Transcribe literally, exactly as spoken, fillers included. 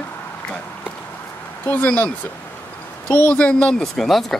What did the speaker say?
はい、当然なんですよ。当然なんですけど、なぜか。